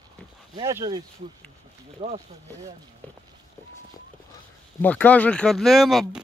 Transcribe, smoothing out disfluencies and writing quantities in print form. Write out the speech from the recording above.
Neću da ispuštam, dosta mi je jedno. Ma kaže kad nema.